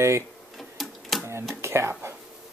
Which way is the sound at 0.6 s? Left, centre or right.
Centre.